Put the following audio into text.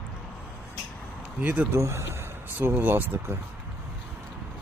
Їде до свого власника.